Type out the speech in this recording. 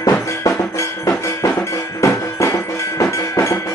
(no speech)